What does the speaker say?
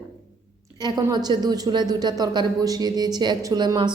এখন হচ্ছে দুই চুলায় দুইটা তরকারি বসিয়ে দিয়েছি, এক চুলায় মাছ।